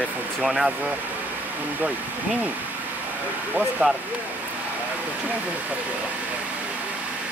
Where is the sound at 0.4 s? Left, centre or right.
Centre.